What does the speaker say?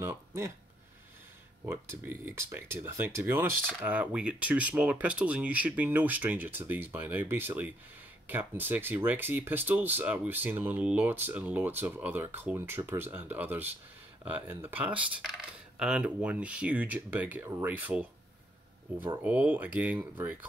Up, yeah, what to be expected, I think, to be honest. We get two smaller pistols, and you should be no stranger to these by now. Basically, Captain Sexy Rexy pistols. We've seen them on lots and lots of other clone troopers and others in the past. And one huge big rifle overall. Again, very